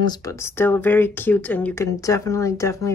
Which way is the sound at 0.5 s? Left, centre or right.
Centre.